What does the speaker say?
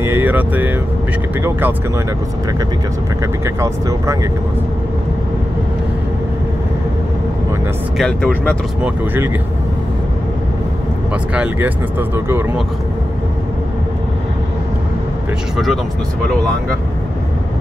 Yra, tai biškį pigiau kelts kainuoja negu su priekabike. Su priekabike kelts tai jau brangiai kainuos. O nes kelte už metrus moki, už ilgį. Pas ką ilgesnis, tas daugiau ir moka. Prieš išvažiuodams nusivaliau langą.